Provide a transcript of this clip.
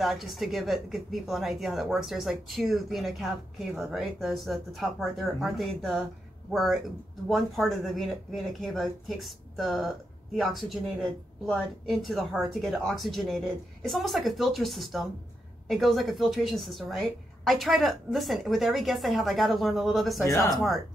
That just to give people an idea how that works. There's like two vena cava, right? There's the top part there. Aren't they the where one part of the vena cava takes the deoxygenated blood into the heart to get it oxygenated? It's almost like a filter system. It goes like a filtration system, right? I try to listen with every guest I have. I got to learn a little bit so I sound smart.